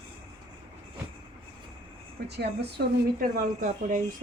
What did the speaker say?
પછી આ 200નું મીટરવાળું કાપડ આવ્યું છે.